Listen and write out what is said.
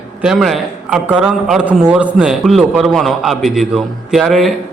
તેમણે આ કરણ અર્થ મૂવર્સને ખુલ્લો પરવાનો આપી દીધો. ત્યારે.